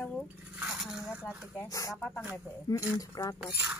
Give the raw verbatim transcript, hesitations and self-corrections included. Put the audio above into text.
Anu plastik ya, rapatan ya, Dek. Heeh, seprapat.